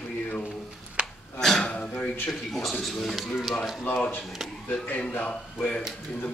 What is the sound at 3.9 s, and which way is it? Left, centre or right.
Speech, left.